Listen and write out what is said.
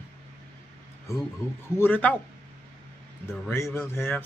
Who would have thought? The Ravens have